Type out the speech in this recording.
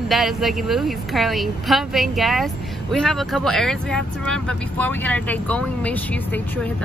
That is Lucky Lou. He's currently pumping gas. We have a couple errands we have to run, but before we get our day going, make sure you stay true and hit the